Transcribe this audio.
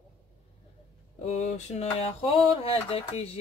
وشنو يا آخر؟ هذا كيجي.